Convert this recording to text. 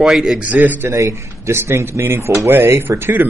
Quite exist in a distinct, meaningful way for two.